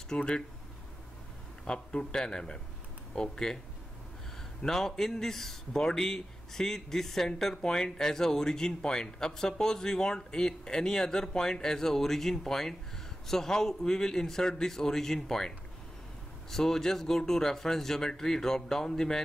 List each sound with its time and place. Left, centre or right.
0.1 s a man's voice: centre
1.6 s a man's voice: centre
4.6 s a man's voice: centre